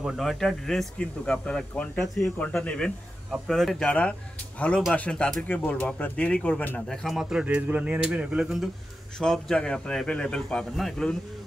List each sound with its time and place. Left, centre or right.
0.1 s speech: centre
0.9 s speech: centre
2.0 s speech: centre
2.6 s speech: centre
3.3 s speech: centre
3.8 s speech: left
7.2 s speech: centre
7.4 s speech: right
9.2 s speech: centre